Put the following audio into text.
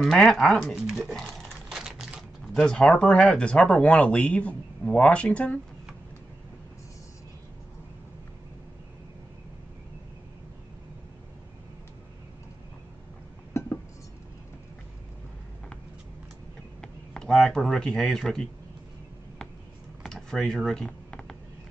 Matt, does Harper want to leave Washington? Blackburn rookie, Hayes rookie, Frazier rookie.